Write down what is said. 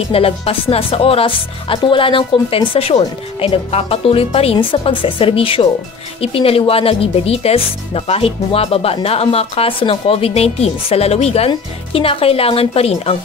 Nalagpas na sa oras at wala ng kompensasyon ay nagpapatuloy pa rin sa pagseserbisyo. Ipinaliwanag ni Benitez na kahit bumababa na ang mga kaso ng COVID-19 sa lalawigan, kinakailangan pa rin ang